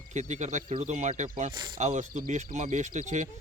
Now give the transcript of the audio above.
ખેતી કરતા ખેડૂતો માટે પણ આ વસ્તુ બેસ્ટમાં બેસ્ટ છે.